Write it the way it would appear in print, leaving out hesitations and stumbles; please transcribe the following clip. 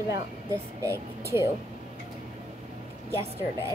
About this big too. Yesterday.